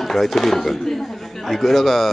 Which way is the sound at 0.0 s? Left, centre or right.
Centre.